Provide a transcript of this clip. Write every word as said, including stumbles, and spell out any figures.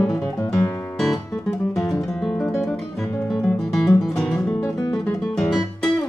(no speech)